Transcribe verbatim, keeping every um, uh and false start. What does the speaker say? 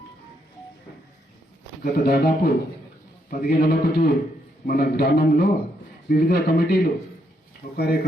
గత దాదాపు పదిహేను నెలల మన గ్రామంలో వివిధ కమిటీలు ఒకరి.